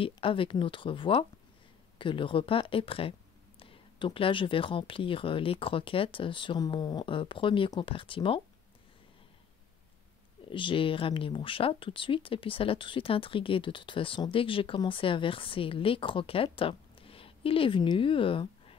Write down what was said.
Avec notre voix que le repas est prêt. Donc là, je vais remplir les croquettes sur mon premier compartiment. J'ai ramené mon chat tout de suite et puis ça l'a tout de suite intrigué de toute façon. Dès que j'ai commencé à verser les croquettes, il est venu.